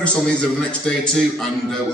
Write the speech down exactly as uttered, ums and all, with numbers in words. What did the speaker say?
On these over the next day or two, and uh,